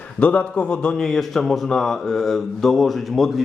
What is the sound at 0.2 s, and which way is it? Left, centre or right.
Speech, left.